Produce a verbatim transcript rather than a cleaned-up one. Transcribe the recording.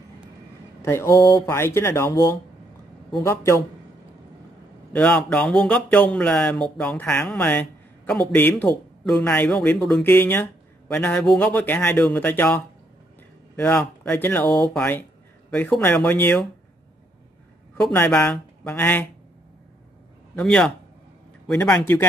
Thì O phẩy chính là đoạn vuông vuông góc chung. Được không? Đoạn vuông góc chung là một đoạn thẳng mà có một điểm thuộc đường này với một điểm thuộc đường kia nhé. Vậy nó phải vuông góc với cả hai đường người ta cho. Được không? Đây chính là O phẩy. Vậy khúc này bằng bao nhiêu? Khúc này bằng bằng A. Đúng chưa? Vì nó bằng chiều cao.